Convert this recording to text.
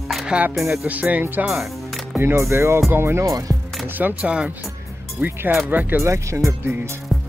happen at the same time. You know, they're all going on. And sometimes we have recollection of these.